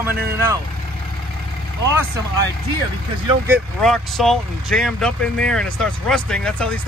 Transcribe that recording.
Coming in and out. Awesome idea, because you don't get rock salt and jammed up in there and it starts rusting. That's how these